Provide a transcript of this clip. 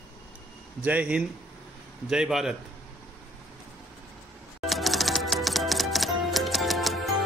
Jai Hind, Jai Bharat.